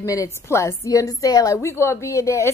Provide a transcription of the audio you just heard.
Minutes plus. You understand? Like, we gonna be in there.